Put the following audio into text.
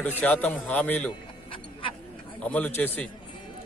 7% హామీలు అమలు చేసి.